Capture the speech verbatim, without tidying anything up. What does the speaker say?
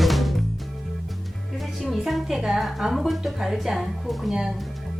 그래서 지금 이 상태가 아무것도 바르지 않고 그냥.